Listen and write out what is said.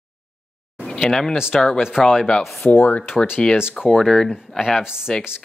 And I'm going to start with probably about 4 tortillas quartered. I have 6